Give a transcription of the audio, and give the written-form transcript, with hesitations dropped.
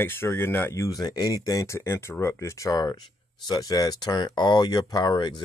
Make sure you're not using anything to interrupt this charge, such as turn all your power